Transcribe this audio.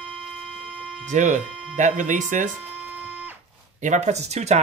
Dude, that releases. If I press this 2 times,